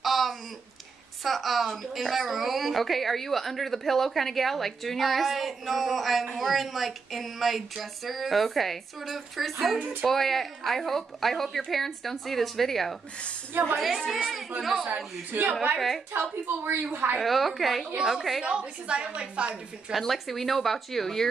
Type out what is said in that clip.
So, in my room. Okay, are you a under the pillow kind of gal like Junior is? No, I'm more in my dresser. Okay. Sort of person. Boy, I hope your parents don't see this video. Yeah, why did you put this on YouTube? Yeah, why would you tell people where you hide your money? Okay. No, because I have like 5 different dressers. And Lexi, we know about you.